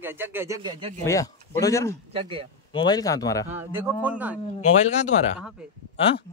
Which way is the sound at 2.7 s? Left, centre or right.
Centre.